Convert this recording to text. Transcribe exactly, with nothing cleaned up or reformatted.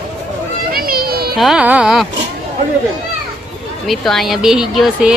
હા હા હા મી તો અહીંયા બેહી ગયો છે.